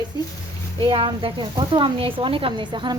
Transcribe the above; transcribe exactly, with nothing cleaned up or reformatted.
এই আম দেখেন কত আম নিয়ে এসেছে, অনেক আম নিয়ে এসেছে। এখন।